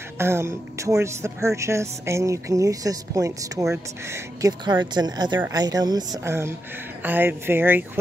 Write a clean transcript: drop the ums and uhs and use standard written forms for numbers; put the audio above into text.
towards the purchase, and you can use those points towards gift cards and other items. I very